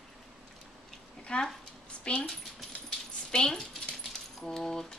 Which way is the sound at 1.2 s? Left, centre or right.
Centre.